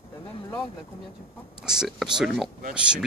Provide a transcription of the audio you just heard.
Même l'angle, à combien tu prends? C'est absolument sublime.